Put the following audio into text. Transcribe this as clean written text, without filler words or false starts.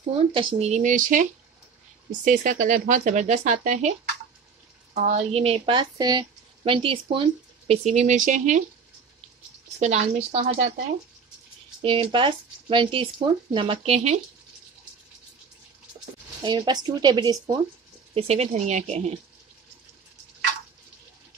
Spoon Kashmiri मिर्च है, इससे इसका कलर बहुत ज़बरदस्त आता है। और ये मेरे पास 1 टीस्पून पिसी हुई मिर्चें हैं, इसको लाल मिर्च कहा जाता है। ये मेरे पास 1 टीस्पून नमक के हैं और ये मेरे पास 2 टेबल स्पून पिसे हुए धनिया के हैं।